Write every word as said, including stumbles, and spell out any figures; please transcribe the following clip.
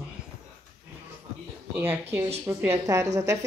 E aqui os proprietários até